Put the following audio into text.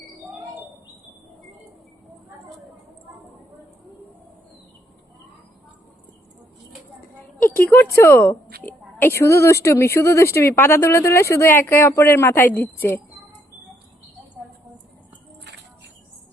এই কি করছো? এই শুধু দুষ্টুমি, শুধু দুষ্টুমি, পাতা তুলে তুলে শুধু একে অপরের মাথায় দিচ্ছে।